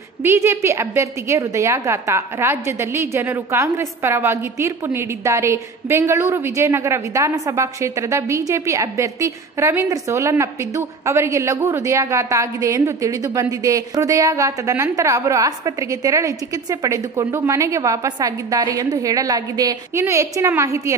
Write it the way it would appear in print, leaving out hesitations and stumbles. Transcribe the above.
BJP ಅಭ್ಯರ್ಥಿಗೆ ಹೃದಯಾಘಾತ. ರಾಜ್ಯದಲ್ಲಿ ಜನರು ಕಾಂಗ್ರೆಸ್ ಪರವಾಗಿ ತೀರ್ಪು ನೀಡಿದ್ದಾರೆ. ಬೆಂಗಳೂರು ವಿಜಯನಗರ ವಿಧಾನಸಭಾ ಕ್ಷೇತ್ರದ ಬಿಜೆಪಿ ಅಭ್ಯರ್ಥಿ ರವೀಂದ್ರ ಸೋಲನ್ನಪ್ಪಿದ್ದು ಅವರಿಗೆ ಲಘು ಹೃದಯಾಘಾತ ಆಗಿದೆ ಎಂದು ತಿಳಿದು ಬಂದಿದೆ. ಹೃದಯಾಘಾತದ ನಂತರ ಅವರು ಆಸ್ಪತ್ರೆಗೆ ತೆರಳಿ ಚಿಕಿತ್ಸೆ ಪಡೆದುಕೊಂಡು ಮನೆಗೆ ವಾಪಸ್ಸಾಗಿದ್ದಾರೆ ಎಂದು ಹೇಳಲಾಗಿದೆ. ಇನ್ನು ಹೆಚ್ಚಿನ ಮಾಹಿತಿಯನ್ನು.